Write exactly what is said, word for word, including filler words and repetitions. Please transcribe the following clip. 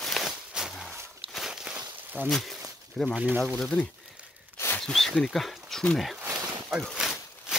아, 땀이 그래 많이 나고 그러더니 좀 식으니까 춥네요. 아이고.